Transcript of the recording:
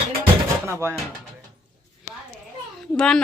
వస్తున్నా, బాయ్ అన్న. బాగున్నా.